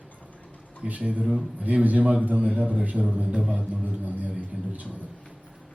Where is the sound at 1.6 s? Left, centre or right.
Right.